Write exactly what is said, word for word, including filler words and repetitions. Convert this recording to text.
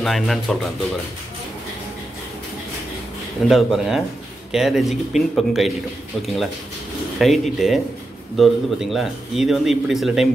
நான் என்னன்னு சொல்கிறேன், இதோ பாருங்கள். ரெண்டாவது பாருங்கள், கேரேஜுக்கு பின் பக்கம் கழட்டிட்டோம். ஓகேங்களா? கழட்டிட்டு இதோ இருக்குது பார்த்தீங்களா, இது வந்து இப்படி சில டைம்.